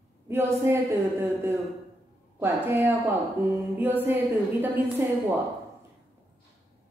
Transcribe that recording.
Bio C từ quả tre, quả Bio C từ vitamin C của.